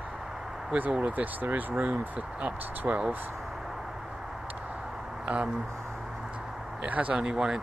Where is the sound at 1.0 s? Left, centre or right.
Right.